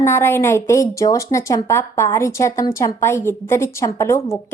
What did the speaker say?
నారాయణ అయితే జ్యోత్స్న చెంప, పారిజాతం చెంప ఇద్దరి చెంపలు.